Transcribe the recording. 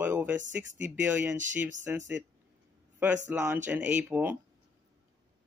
Over 60 billion SHIB since it first launched in April.